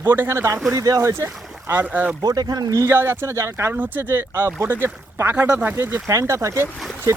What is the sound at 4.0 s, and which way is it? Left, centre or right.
Speech, right.